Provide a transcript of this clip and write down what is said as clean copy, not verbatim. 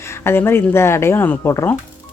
அதே மாதிரி இந்த அடையும் நம்ம போடுறோம்.